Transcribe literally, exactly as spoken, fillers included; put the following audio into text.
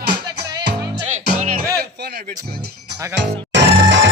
Phone.